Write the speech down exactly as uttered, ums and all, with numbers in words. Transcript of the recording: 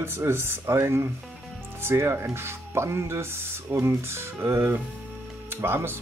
Ist ein sehr entspannendes und äh, warmes.